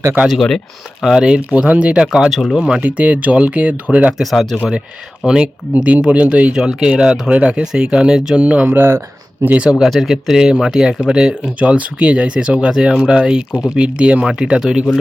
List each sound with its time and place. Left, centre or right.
0.3 s speech: centre
1.0 s speech: centre
2.6 s speech: centre
4.2 s speech: centre
5.2 s speech: centre
8.6 s speech: right
9.6 s speech: centre
13.5 s speech: left
13.7 s speech: centre